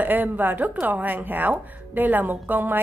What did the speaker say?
Êm và rất là hoàn hảo. Đây là một con máy.